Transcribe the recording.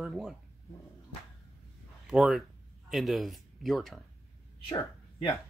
Turn 1. Or end of your turn. Sure. Yeah.